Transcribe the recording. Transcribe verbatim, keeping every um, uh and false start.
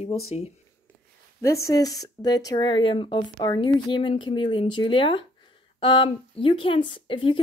We'll see. This is the terrarium of our new Yemen chameleon, Julia. Um, you can, if you can.